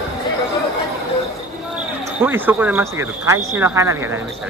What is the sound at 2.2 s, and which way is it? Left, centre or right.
Speech, centre.